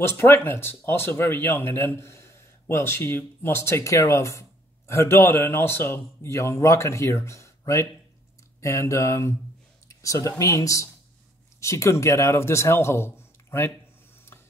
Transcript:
Was pregnant, also very young, and then, well, she must take care of her daughter and also young Rocket here, right? And so that means she couldn't get out of this hellhole, right?